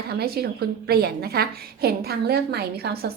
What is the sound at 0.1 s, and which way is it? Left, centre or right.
A woman's voice, right.